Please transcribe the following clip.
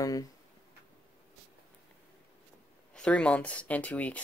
3 months and 2 weeks.